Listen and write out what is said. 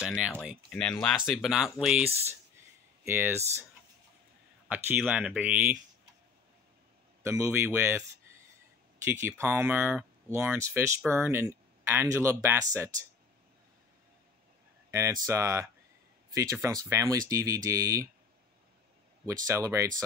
Finale. And then lastly but not least is Akeelah and the Bee, the movie with Keke Palmer, Laurence Fishburne, and Angela Bassett. And it's Feature Films for Families DVD, which celebrates